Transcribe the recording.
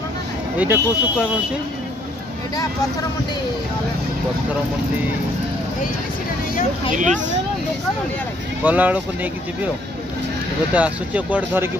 ଏଇଟା କୋଉ ଶୁଖୁଆ ମାଉସୀ? ଏଇଟା ପଥରମୁଣ୍ଡି। ପଥରମୁଣ୍ଡି। ଗଲା ବେଳକୁ ନେଇକି ଯିବି। ଆଉ ଏବେ ତ ଆସୁଛି, କୁଆଡ଼େ ଧରିକି।